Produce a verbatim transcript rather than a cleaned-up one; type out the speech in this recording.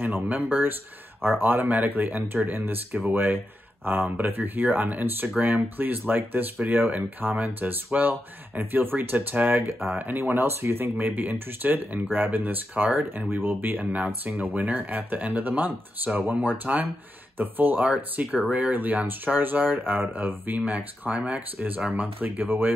Channel members are automatically entered in this giveaway. Um, but if you're here on Instagram, please like this video and comment as well. And feel free to tag uh, anyone else who you think may be interested in grabbing this card, and we will be announcing a winner at the end of the month. So one more time, the full art secret rare Leon's Charizard out of V MAX Climax is our monthly giveaway.